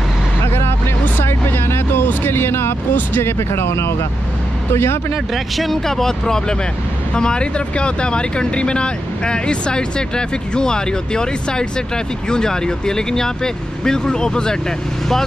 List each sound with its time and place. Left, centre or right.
1.2 s music: left
2.2 s speech: left
5.1 s speech: centre
5.7 s speech: centre